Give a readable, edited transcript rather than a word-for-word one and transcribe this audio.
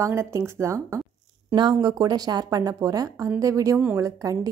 வாங்கின திங்ஸ் தான் நான் உங்கள் கூட ஷேர் பண்ண போகிறேன். அந்த வீடியோவும் உங்களுக்கு கண்டிப்பாக.